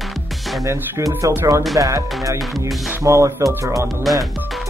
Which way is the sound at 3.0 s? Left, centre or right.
Right.